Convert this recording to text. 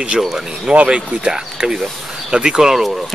Giovani, nuova equità, capito? La dicono loro.